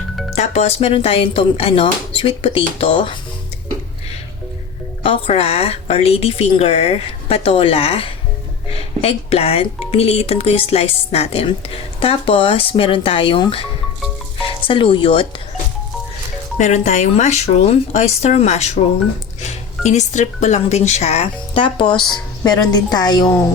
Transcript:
Tapos, meron tayong sweet potato, okra or lady finger, patola, eggplant. Niliitan ko yung slices natin. Tapos, meron tayong saluyot. Meron tayong mushroom, oyster mushroom. In-strip ko lang din siya. Tapos, meron din tayong